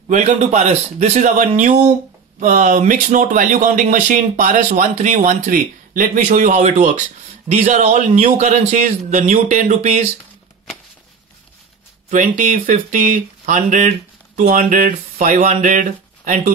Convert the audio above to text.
Welcome to Paras. This is our new mixed note value counting machine, Paras 1313. Let me show you how it works. These are all new currencies, the new 10 rupees, 20, 50, 100, 200, 500 and